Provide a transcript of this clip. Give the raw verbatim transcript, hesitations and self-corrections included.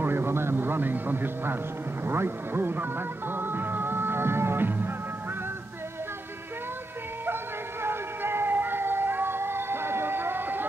Of a man running from his past, right through the back door. Cousin Brucey! Cousin Brucey! Cousin Brucey!